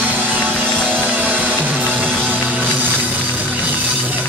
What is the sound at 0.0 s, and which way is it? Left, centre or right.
Music, right.